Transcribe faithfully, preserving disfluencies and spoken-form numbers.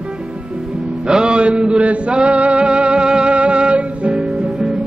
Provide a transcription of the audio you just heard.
No endurezcáis.